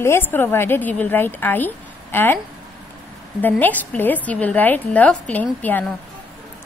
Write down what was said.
Place provided you will write I, and the next place you will write love playing piano.